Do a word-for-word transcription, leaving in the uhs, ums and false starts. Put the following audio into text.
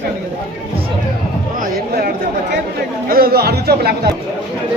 అది అది అడుగుచో లేకపోతే.